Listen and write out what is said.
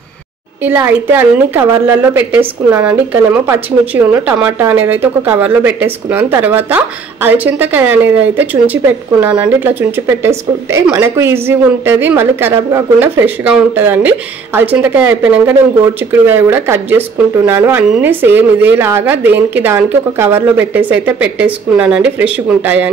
ఇలా అయితే అన్ని కవర్లలో పెట్టేసుకున్నానండి. ఇక్కడనేమో పచ్చిమిర్చి టమాటా అనేది అయితే ఒక కవర్లో పెట్టేసుకున్నాను. తర్వాత అలచింతకాయ అనేది అయితే చుంచి పెట్టుకున్నానండి. ఇట్లా చుంచి పెట్టేసుకుంటే మనకు ఈజీగా ఉంటుంది, మళ్ళీ ఖరాబ్ కాకుండా ఫ్రెష్గా ఉంటుందండి. అలచింతకాయ అయిపోయినాక నేను గోరుచిక్కుడుకాయ కూడా కట్ చేసుకుంటున్నాను. అన్నీ సేమ్ ఇదేలాగా దేనికి దానికి ఒక కవర్లో పెట్టేసి అయితే పెట్టేసుకున్నానండి, ఫ్రెష్గా ఉంటాయని.